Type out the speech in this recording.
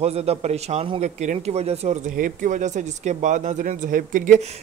ज़्यादा परेशान होंगे किरण की वजह से और ज़ुहैब की वजह से। जिसके बाद नाज़रीन ज़ुहैब के लिए।